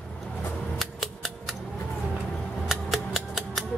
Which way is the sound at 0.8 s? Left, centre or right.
Centre.